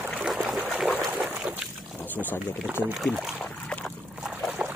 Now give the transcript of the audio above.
Langsung saja kita celupin.